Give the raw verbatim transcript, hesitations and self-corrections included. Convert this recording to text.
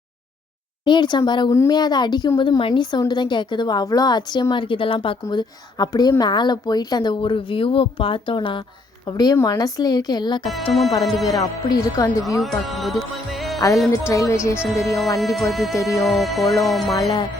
மணி அடித்தான் பாரு, உண்மையாக அதை அடிக்கும்போது மணி சவுண்டு தான் கேட்குது. அவ்வளோ ஆச்சரியமாக இருக்குது இதெல்லாம் பார்க்கும்போது. அப்படியே மேலே போயிட்டு அந்த ஒரு வியூவை பார்த்தோன்னா அப்படியே மனசில் இருக்க எல்லா கஷ்டமும் பறந்து போயிடும். அப்படி இருக்கும் அந்த வியூ பார்க்கும்போது. அதுலேருந்து ரயில்வே ஸ்டேஷன் தெரியும், வண்டி போகிறது தெரியும், குளம், மலை.